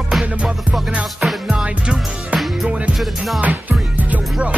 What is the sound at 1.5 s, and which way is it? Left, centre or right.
Music, centre.